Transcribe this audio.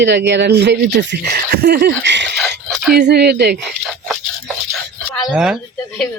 গেরান বেরিতেছে খিচুড়ি দেখ। হ্যাঁ?